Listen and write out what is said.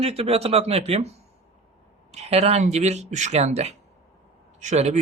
Öncelikle bir hatırlatma yapayım. Herhangi bir üçgende şöyle bir